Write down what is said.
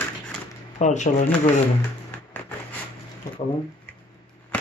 Parçalarını bölelim. Bakalım.